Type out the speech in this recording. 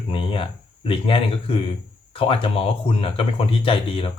นี้อ่ะหรืออีกแง่หนึ่งก็คือ เขาอาจจะมองว่าคุณน่ะก็เป็นคนที่ใจดีแล้ว